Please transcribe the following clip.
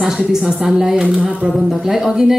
सांस्कृतिक संस्थानलाई अनि महाप्रबन्धकलाई अघि नै।